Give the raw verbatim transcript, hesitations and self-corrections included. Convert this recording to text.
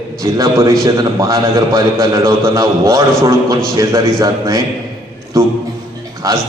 जिल्हा परिषद आणि महानगरपालिका लढवताना वॉर्ड सोडून कोण शेजारी जात नाही. तू खास.